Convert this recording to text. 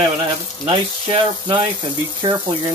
Have a nice sharp knife and be careful you're